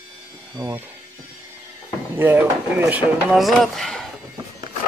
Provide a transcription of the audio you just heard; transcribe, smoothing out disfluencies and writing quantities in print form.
Вот. Я его вешаю назад.